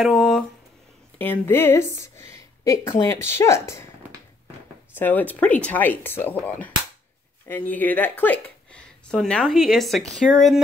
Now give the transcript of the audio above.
And this, it clamps shut. So it's pretty tight. So hold on. And you hear that click. So now he is securing.